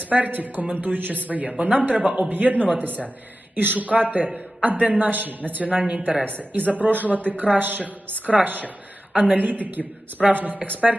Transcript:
Експертів, коментуючи своє, бо нам треба об'єднуватися і шукати, а де наші національні інтереси, і запрошувати кращих з кращих аналітиків, справжніх експертів.